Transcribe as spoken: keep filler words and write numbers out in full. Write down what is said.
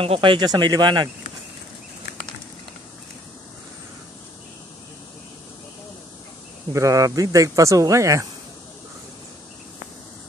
Ko kayo dyan sa may liwanag. Grabe, daig pasungay ah.